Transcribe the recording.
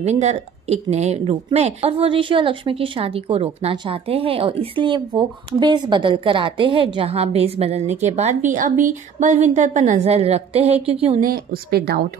बलविंदर एक नए रूप में, और वो ऋषि और लक्ष्मी की शादी को रोकना चाहते हैं और इसलिए वो भेस बदल कर आते हैं। जहां भेस बदलने के बाद भी अभी बलविंदर पर नजर रखते हैं क्योंकि उन्हें उस पर डाउट।